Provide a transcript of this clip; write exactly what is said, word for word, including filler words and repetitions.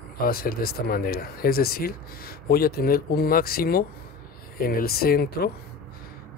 Va a ser de esta manera, es decir, voy a tener un máximo en el centro.